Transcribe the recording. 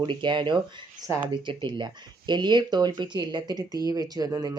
ഓടിക്കാനോ സാധിച്ചിട്ടില്ല. എലിയെ തോൽപ്പിച്ച് ഇല്ലത്തിന് തീ വെച്ചു എന്ന് നിങ്ങൾ.